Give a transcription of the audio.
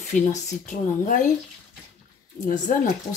Fina citron na ngai, naza na.